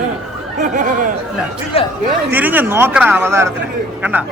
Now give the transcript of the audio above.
തിരിഞ്ഞ് നോക്കടാ അവതാരത്തിന്. കണ്ട?